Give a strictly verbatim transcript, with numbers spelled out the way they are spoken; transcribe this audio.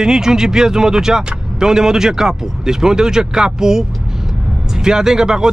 Niciun G P S nu mă ducea pe unde mă duce capul. Deci pe unde duce capul, fii atent că pe acolo.